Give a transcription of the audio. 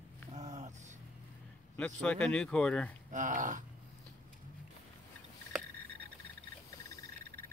Looks like a new quarter. Ah.